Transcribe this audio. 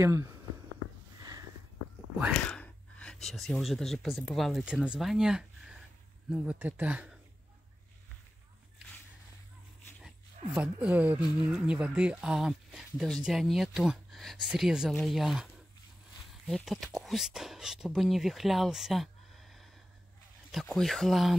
Ой, сейчас я уже даже позабывала эти названия. Ну вот это не воды, а дождя нету. Срезала я этот куст, чтобы не вихлялся такой хлам.